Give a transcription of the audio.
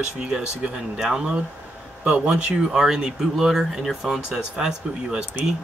For you guys to go ahead and download. But once you are in the bootloader and your phone says Fastboot USB,